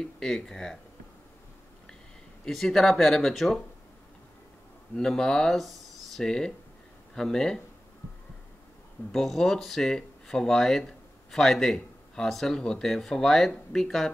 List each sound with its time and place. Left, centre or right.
0.0 s speech: centre
2.4 s speech: centre
4.9 s speech: centre
9.1 s speech: centre